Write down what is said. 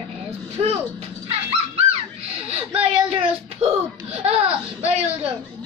Is poop. My elder is poop. Ah, my elder.